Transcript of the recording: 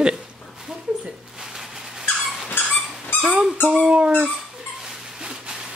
What is it? I'm bored.